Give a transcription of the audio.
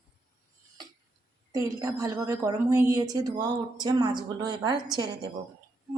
তেলটা ভালোভাবে গরম হয়ে গিয়েছে, ধোয়া উঠছে, মাছগুলো এবার ছেড়ে দেব।